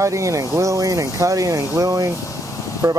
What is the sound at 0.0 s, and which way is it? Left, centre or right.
Speech, right.